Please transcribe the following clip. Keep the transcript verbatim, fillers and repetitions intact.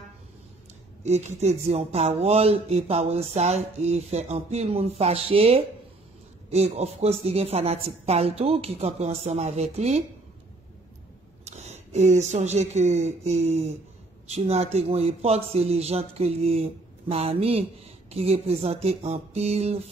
E ki te di yon pawòl, e pawòl sa e fè anpil moun fache. E of course li gen fanatik pa l tou ki kanpe ansanm avèk li. E sonje ke e Trina te gon epòk, se lejand ke li ye Miami, ki reprezante anpil.